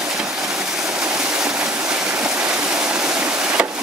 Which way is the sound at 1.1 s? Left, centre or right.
Centre.